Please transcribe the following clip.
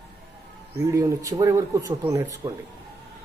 వీడియోని చివరి వరకు చూడటం నేర్చుకోండి.